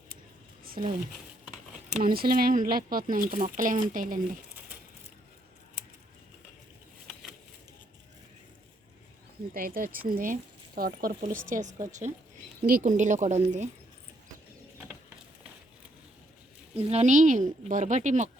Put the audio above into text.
అసలు మనుషులు మేము ఉండలేకపోతున్నాం, ఇంకా మొక్కలు ఏముంటాయిలేండి. ఇంత అయితే వచ్చింది. తోటకూర పులుసు చేసుకోవచ్చు. ఇంక ఈ కుండీలో కూడా ఉంది. ఇందులోని బొరబటి మొక్క.